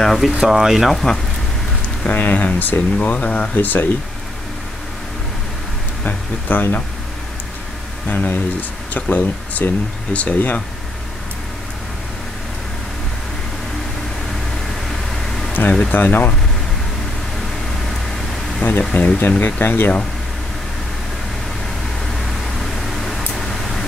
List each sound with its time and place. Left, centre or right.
0.0 s speech: centre
0.4 s speech: centre
2.0 s speech: left
3.5 s speech: left
6.0 s speech: left
8.1 s speech: left
9.6 s speech: left
10.1 s speech: left
15.9 s speech: left
18.6 s a sound: left
18.9 s speech: left
22.6 s a sound: centre